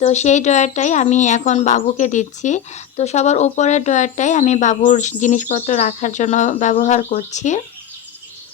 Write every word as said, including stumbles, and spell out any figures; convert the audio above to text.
তো সেই ড্রয়ারটাই আমি এখন বাবুকে দিচ্ছি। তো সবার উপরের ড্রয়ারটাই আমি বাবুর জিনিসপত্র রাখার জন্য ব্যবহার করছি।